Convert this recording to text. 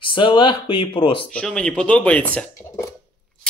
Все легко і просто. Що мені подобається?